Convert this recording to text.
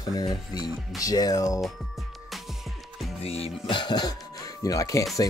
The gel, the, you know, I can't say